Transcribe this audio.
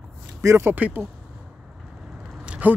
Beautiful people who